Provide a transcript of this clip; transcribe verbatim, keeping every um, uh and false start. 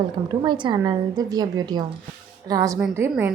Welcome to my channel Divya Beauty Home. Rajahmundry main.